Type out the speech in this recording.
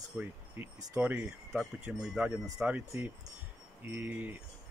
Istoriji, tako ćemo i dalje nastaviti i